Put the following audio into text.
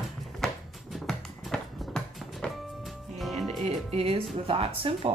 And it is that simple.